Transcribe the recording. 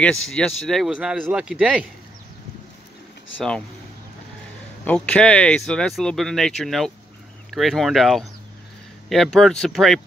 Guess yesterday was not his lucky day. So, okay, so that's a little bit of nature note. Great horned owl. Yeah, birds of prey.